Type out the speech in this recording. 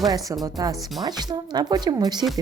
Весело та смачно, а потім ми всі